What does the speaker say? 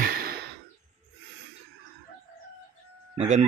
Maganda.